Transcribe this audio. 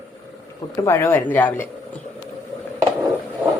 പുട്ടും പഴവുമായിരുന്നു രാവിലെ.